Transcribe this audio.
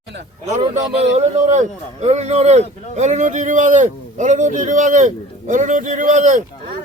650, 700, 700, 720, 720, 720.